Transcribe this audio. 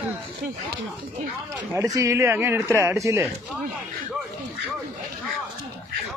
அடிச்சு இழு, அங்கேயே நிறுத்துற, அடிச்சு இழு.